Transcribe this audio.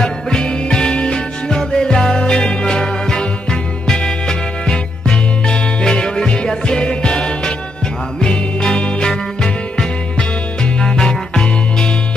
Capricho del alma, pero hoy te acerca a mí.